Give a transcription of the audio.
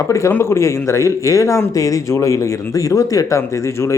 அப்படி கிளம்பக்கூடிய இந்த ரயில் 7ஆம் தேதி ஜூலையில் இருந்து 28ஆம் தேதி ஜூலை.